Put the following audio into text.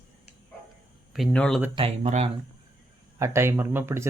പിന്നെ ഉള്ളത് ടൈമറാണ്. ആ ടൈമറിന്മേൽ പിടിച്ച്.